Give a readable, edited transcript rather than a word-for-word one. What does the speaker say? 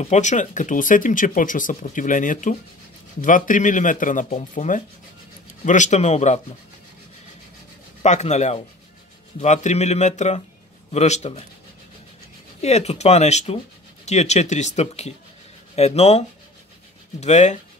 Като усетим, че почва съпротивлението, 2-3 мм напомпваме, връщаме обратно. Пак наляво. 2-3 мм, връщаме. И ето това нещо, тия 4 стъпки. 1, 2,